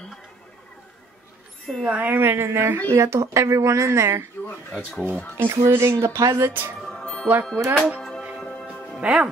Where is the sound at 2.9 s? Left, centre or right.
Right.